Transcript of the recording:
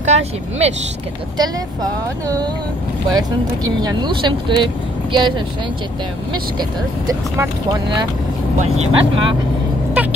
Okazji myszkę do telefonu, bo jestem takim Januszem, który bierze wszędzie tę myszkę do smartfona, ponieważ ma taki.